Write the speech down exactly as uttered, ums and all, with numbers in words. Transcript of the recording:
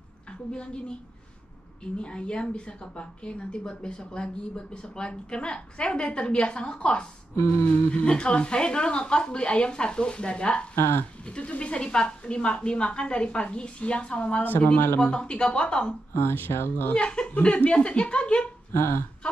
Aku bilang gini, ini ayam bisa kepake nanti buat besok lagi, buat besok lagi. Karena saya udah terbiasa ngekos. Hmm. Kalau saya dulu ngekos beli ayam satu dada, Ah, itu tuh bisa dipak, dima- dimakan dari pagi, siang, sama malam. Jadi Sama malam. Dipotong tiga potong. Masya Allah. Iya, udah biasa, dia kaget. Ah,